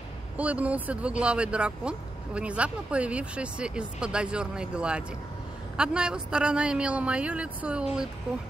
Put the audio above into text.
Улыбнулся двуглавый дракон, внезапно появившийся из-под озерной глади. Одна его сторона имела мое лицо и улыбку,